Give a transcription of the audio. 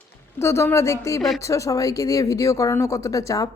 তো তোমরা দেখতেই পাচ্ছ সবাইকে দিয়ে ভিডিও করানো কতটা চাপ।